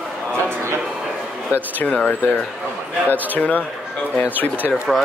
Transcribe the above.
That's tuna right there. That's tuna and sweet potato fries.